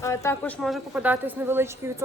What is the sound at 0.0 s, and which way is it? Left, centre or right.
A woman's voice, centre.